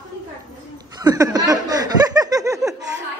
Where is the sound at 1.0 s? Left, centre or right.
Centre.